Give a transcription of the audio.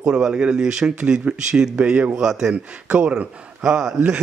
Qura baa laga dhaliyay, 5 clean sheet bay iyagu qaateen. Ka waran ha lix.